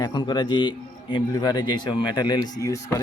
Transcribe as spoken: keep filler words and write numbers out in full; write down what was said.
এখনকার যে এমপ্লিফায়ারে যেসব ম্যাটেরিয়ালস ইউজ করে।